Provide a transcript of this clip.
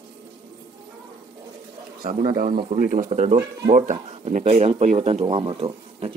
સાબુના દ્રાવણમાં ભૂરું litmus પત્ર બોળતા અને કઈ રંગ પરિવર્તન જોવા મળતો નથી.